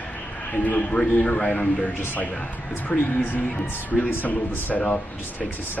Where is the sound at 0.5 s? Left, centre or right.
Left.